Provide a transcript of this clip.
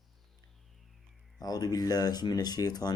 Euzu billahi mineşşeytanirracim.